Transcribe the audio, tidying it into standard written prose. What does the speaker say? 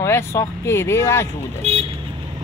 É só querer ajuda.